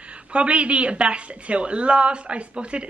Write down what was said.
Probably the best till last, I spotted